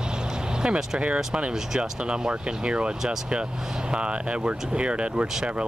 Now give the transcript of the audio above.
Hey, Mr. Harris, my name is Justin. I'm working here with Jessica Edwards here at Edwards Chevrolet.